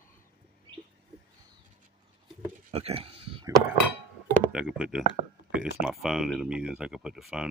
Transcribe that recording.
Okay, here we go. So I can put the, it's my phone that I'm using, so I can put the phone.